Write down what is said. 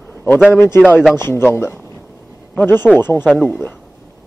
我在那边接到一张新庄的，那就说我松山路的。